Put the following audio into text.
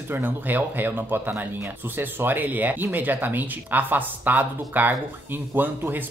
Tornando réu, réu não pode estar na linha sucessória, ele é imediatamente afastado do cargo enquanto